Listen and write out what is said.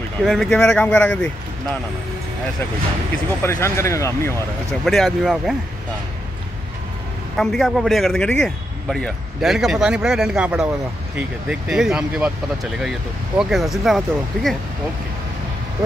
कि मेरा काम करा के दे। ना ना ना, ऐसा कोई काम नहीं, किसी को परेशान करने का काम नहीं हमारा। अच्छा, बड़े आदमी हो आप हैं। हाँ। काम ठीक है आपका, बढ़िया कर देंगे, ठीक है? बढ़िया। डेंट का पता नहीं पड़ेगा डेंट कहाँ पड़ा हुआ था। ठीक है, देखते हैं, काम के बाद पता चलेगा ये तो। ओके सर, चिंता मत करो, ठीक है? ओके।